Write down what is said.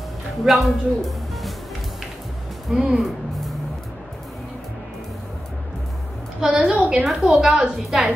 Round two，可能是我给他过高的期待。